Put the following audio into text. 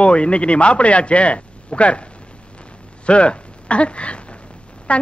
ஓ, இன்னைக்கு நீ மாப்பிள்ளையாச்சே, உட்கார். சார்.